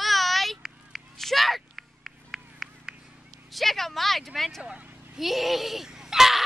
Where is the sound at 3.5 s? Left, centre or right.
Centre.